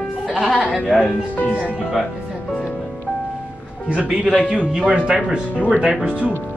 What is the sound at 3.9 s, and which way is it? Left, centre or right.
Speech, right.